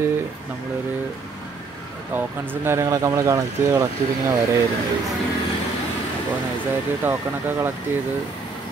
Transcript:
നമ്മളൊരു ടോക്കൺസും കാര്യങ്ങളൊക്കെ നമ്മൾ കളക്ട് ചെയ്ത് ഇങ്ങനെ വരായിരുന്നു. അപ്പോൾ നൈസായിട്ട് ടോക്കണൊക്കെ കളക്ട് ചെയ്ത്.